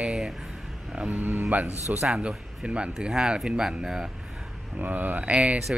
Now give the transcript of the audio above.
Bản số sàn rồi. Phiên bản thứ hai là phiên bản ECVT.